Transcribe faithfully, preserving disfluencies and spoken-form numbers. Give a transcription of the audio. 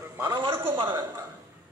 మన వరకు మనం ఎంత?